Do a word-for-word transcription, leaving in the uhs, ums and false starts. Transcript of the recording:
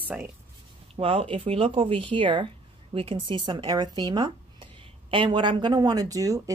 Site. Well, if we look over here, we can see some erythema. And what I'm gonna wanna do